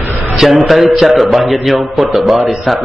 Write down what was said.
ចឹងទៅចិត្តរបស់ញាតិញោមពុទ្ធបរិស័ទ។